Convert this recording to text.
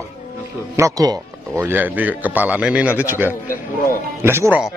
Nogo. Oh ya, ini kepalanya ini nanti juga Ndas Kuro.